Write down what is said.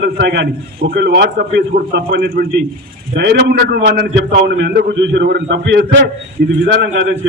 స్థాయి కానీ ఒకళ్ళు వాడు తప్పు చేసుకోవడం తప్పు అనేటువంటి ధైర్యం ఉన్నటువంటి వాడిని చెప్తా ఉన్నాం. మీ అందరూ చూసారు, ఎవరైనా తప్పు చేస్తే ఇది విధానం కాదని.